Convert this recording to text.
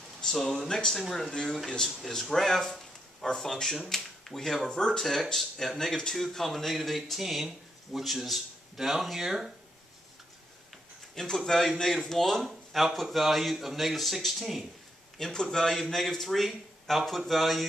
So the next thing we're going to do is graph our function. We have a vertex at negative 2 comma negative 18, which is down here. Input value of negative 1, output value of negative 16. Input value of negative 3, output value